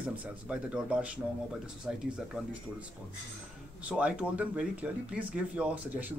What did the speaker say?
Themselves, by the Dorbar Shnong or by the societies that run these tourist spots. So I told them very clearly, please give your suggestions.